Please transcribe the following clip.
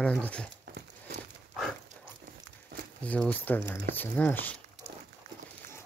Moram da te zaustavljam, znaš.